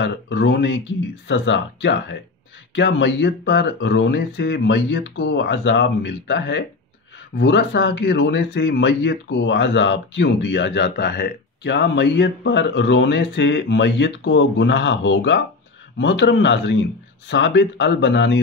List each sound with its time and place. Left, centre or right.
0.0 s speech: left